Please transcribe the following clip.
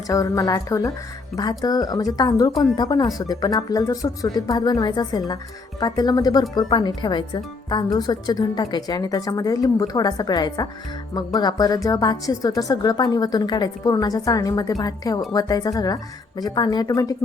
त्याच्यावरून मला आठवलं, भात म्हणजे तांदूळ कोणता पण असू दे, पण आपल्याला जर सुटसुटीत भात बनवायचा असेल ना, पातेल्यामध्ये भरपूर पाणी ठेवायचं, तांदूळ स्वच्छ धुवून टाकायचे आणि त्याच्यामध्ये लिंबू थोडासा पिळायचा. मग बघा, परत जेव्हा भात शिजतो तर सगळं पाणी वतून काढायचं. पुरणाच्या चाळणीमध्ये भात वतायचा सगळा, म्हणजे पाणी ऑटोमॅटिक.